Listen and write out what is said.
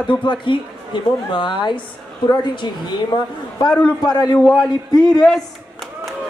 A dupla aqui rimou mais, por ordem de rima. Barulho para Lil Wally Pires.